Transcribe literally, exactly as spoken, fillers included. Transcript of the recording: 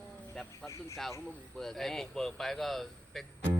แบบความรุ่นเก่าเขามาบุกเบิก ไอ้ ไง บุกเบิกไปก็เป็น